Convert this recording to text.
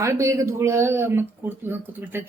ಭಾಳ ಬೇಗ ಧೂಳ ಮತ್ತು ಕೂತ್ಬಿಡ್ತೈತಿ.